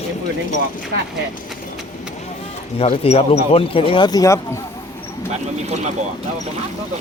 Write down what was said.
ไอ้ปืนยังบอกซาดแท้ นี่ครับ FC ครับลุงพลเข็นเองครับ FC ครับ บันมันมีคนมาบอกแล้วบ่มักเราก็